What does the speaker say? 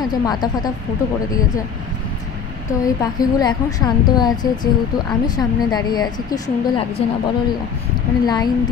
যে মাথা ফাতা ফুটো করে দিয়েছে। তো এই পাখিগুলো এখন শান্ত আছে, যেহেতু আমি সামনে দাঁড়িয়ে আছি। কি সুন্দর লাগছে না বলো, মানে লাইন।